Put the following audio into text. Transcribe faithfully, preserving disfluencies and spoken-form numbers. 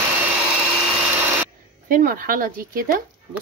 في المرحلة دي كده.